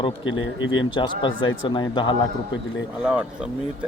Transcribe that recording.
आरोप केले, ईव्हीएमच्या आसपास जायचं नाही, 10 लाख रुपये दिले. मला वाटतं मी.